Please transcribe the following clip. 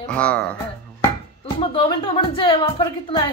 हाँ। तो उसमें 2 मिनट में बन जाए, वहाँ फर्क कितना है।